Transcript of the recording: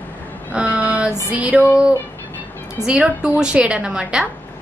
002 shade అన్నమాట.